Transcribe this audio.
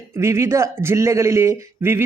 വിവിധ ജില്ലകളിലെ വിവിധ.